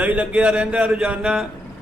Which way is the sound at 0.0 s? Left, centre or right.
Centre.